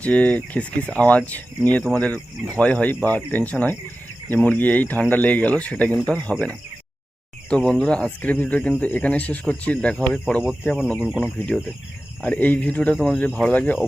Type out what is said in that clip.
যে খিসখিস আওয়াজ নিয়ে তোমাদের ভয় হয় বা টেনশন হয় যে মুরগি এই ঠান্ডা লেগে গেল, সেটা কিন্তু আর হবে না। তো বন্ধুরা, আজকের ভিডিও কিন্তু এখানে শেষ করছি। দেখা হবে পরবর্তী আবার নতুন কোনো ভিডিওতে। আর এই ভিডিওটা তোমাদের যদি ভালো লাগে,